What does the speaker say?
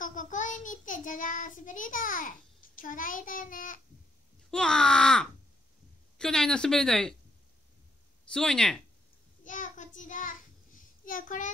ここ公園に行って、じゃじゃーん、滑り台。巨大だよね。うわー、巨大な滑り台。すごいね。じゃあこちら。じゃあこれ。